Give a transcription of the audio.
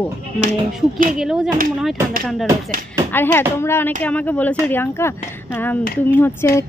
মানে শুকিয়ে গেলেও যেন মনে হয় ঠান্ডা ঠান্ডা রয়েছে। আর হ্যাঁ, তোমরা অনেকে আমাকে বলেছো রিয়াঙ্কা তুমি হচ্ছে